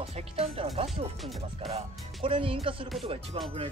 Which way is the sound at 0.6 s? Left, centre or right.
Centre.